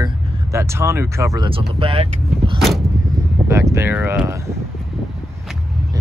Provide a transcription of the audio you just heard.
That tonneau cover that's on the back there,